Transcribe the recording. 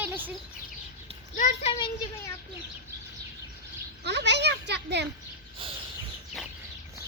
Söylesin. Dur sevincimi yapayım. Onu ben yapacaktım.